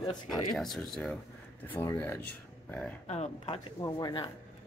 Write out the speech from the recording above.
Podcasters do. They fall on the edge. Okay. Well, we're not.